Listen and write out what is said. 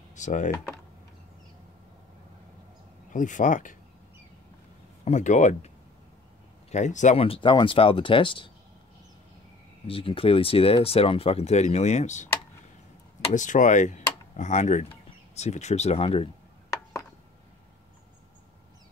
So, holy fuck. Oh my god. Okay, so that one's failed the test. As you can clearly see there, set on fucking 30 milliamps. Let's try 100. See if it trips at 100.